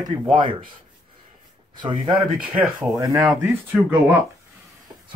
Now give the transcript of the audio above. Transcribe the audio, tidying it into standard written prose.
Be wires. So you got to be careful. And now these two go up. So